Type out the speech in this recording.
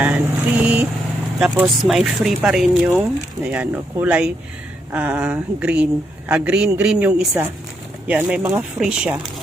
Free. Tapos may free pa rin yung, ayan, no, kulay green. Green yung isa. Yan, may mga free siya.